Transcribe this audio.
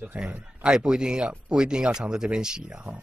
哎，也不一定要常在这边洗啦吼。